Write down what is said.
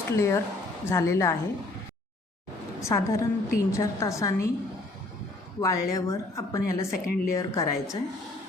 Layer झालेलं आहे. साधारण 3-4 तासांनी वाळल्यावर आपण याला सेकंड लेअर करायचं आहे.